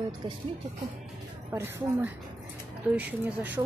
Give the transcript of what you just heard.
Косметику, парфюмы. Кто еще не зашел.